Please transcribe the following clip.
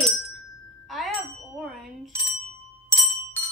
I have orange.